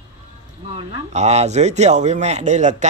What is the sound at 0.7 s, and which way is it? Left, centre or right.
Speech, right.